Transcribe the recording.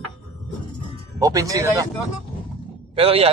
Open sea na to. Pero yan.